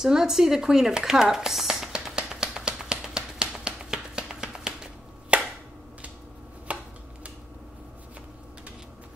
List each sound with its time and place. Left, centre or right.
0.0 s a sound: centre
5.3 s chop: centre
6.7 s chopping: right